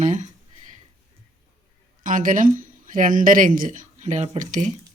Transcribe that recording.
അകലം 2.5 ഇഞ്ച് അടയാളപ്പെടുത്തി.